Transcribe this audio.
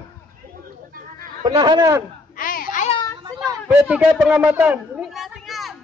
Penahanan. Ayo, senyum. P3 pengamatan. Ini.